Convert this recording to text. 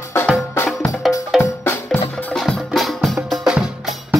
(no speech)